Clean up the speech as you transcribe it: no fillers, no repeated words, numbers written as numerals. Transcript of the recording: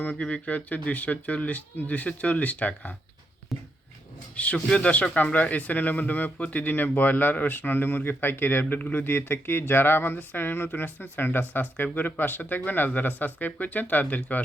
মুরগি বিক্রি হচ্ছে 240 টাকা। সুপ্রিয় দর্শক, আমরা এই চ্যানেলের মাধ্যমে প্রতিদিনে ব্রয়লার ও সোনালী মুরগি পাইকারি আপডেটগুলো দিয়ে থাকি। যারা আমাদের চ্যানেলে নতুন আসছেন, চ্যানেলটা সাবস্ক্রাইব করে পাশে থাকবেন, আর যারা সাবস্ক্রাইব করছেন তাদেরকে।